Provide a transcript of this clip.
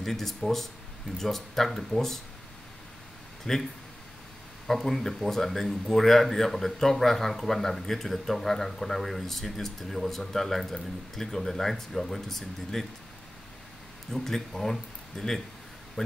Delete this post, you just tag the post, click, open the post, and then you go right there on the top right hand corner, navigate to the top right hand corner where you see these three horizontal lines, and then you click on the lines, you are going to see delete. You click on delete. When